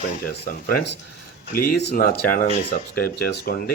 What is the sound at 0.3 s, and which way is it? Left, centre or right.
Speech, left.